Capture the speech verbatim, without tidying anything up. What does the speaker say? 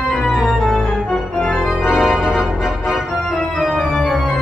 (no speech)